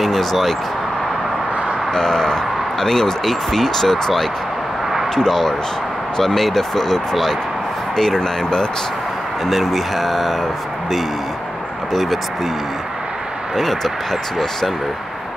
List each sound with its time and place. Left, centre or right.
0.0 s speech: centre
2.0 s speech: centre
9.5 s speech: centre
11.9 s speech: centre
13.6 s speech: centre